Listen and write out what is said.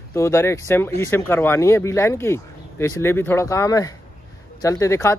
तो उधर एक SIM ई सिम करवानी है बीलाइन की, तो इसलिए भी थोड़ा काम है। चलते दिखाते।